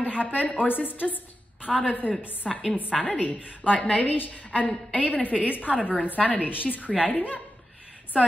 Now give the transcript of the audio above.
To happen, or is this just part of her insanity? Like maybe, and even if it is part of her insanity, she's creating it. So